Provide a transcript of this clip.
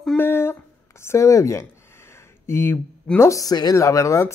Se ve bien. Y no sé, la verdad.